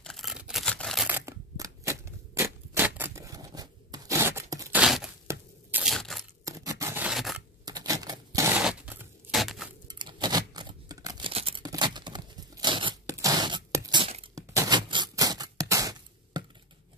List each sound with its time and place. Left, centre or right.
0.0 s camera: centre
4.8 s a sound: centre
6.4 s scissors: centre
7.6 s typewriter: centre
9.8 s tearing: centre
14.5 s a sound: centre